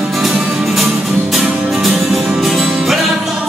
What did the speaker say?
But I've lost.